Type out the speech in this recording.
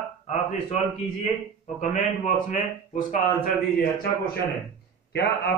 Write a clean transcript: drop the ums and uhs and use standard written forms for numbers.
आप ये सॉल्व कीजिए और कमेंट बॉक्स में उसका आंसर दीजिए। अच्छा क्वेश्चन है। क्या आप।